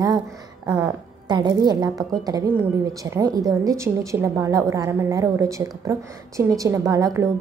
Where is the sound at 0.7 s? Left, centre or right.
Centre.